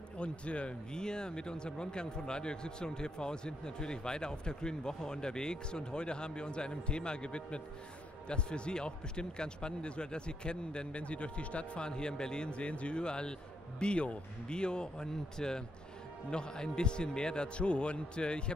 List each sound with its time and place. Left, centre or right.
0.2 s a man's voice: left
0.9 s a man's voice: left
12.5 s a man's voice: left